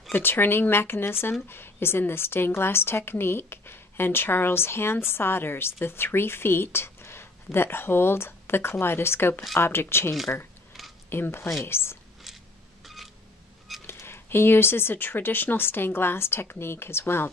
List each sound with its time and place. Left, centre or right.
0.1 s a woman's voice: left
12.8 s a sound: centre
13.8 s a woman's voice: left